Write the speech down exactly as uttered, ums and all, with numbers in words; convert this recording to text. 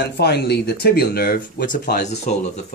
And finally, the tibial nerve, which supplies the sole of the foot.